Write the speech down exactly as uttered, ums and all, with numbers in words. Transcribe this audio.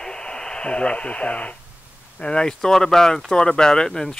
Let me drop this down. And I thought about it and thought about it, and